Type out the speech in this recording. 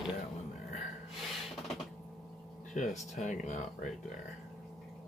That one there. Just hanging out right there.